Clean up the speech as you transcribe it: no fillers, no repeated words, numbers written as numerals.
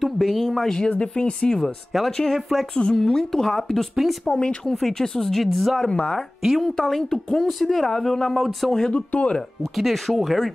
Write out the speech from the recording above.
bem em magias defensivas. Ela tinha reflexos muito rápidos, principalmente com feitiços de desarmar, e um talento considerável na maldição redutora, o que deixou o Harry